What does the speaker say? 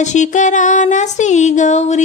శిఖరాన Shri Gauri.